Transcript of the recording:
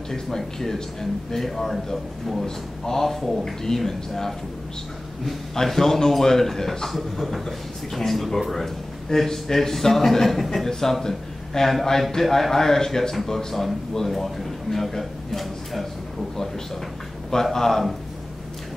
Takes my kids, and they are the most awful demons afterwards. I don't know what it is. It's the candy. It's the boat ride. It's something. It's something. And I actually got some books on Willy Wonka. I mean, I've got, you know, this kind of some cool collector stuff. But.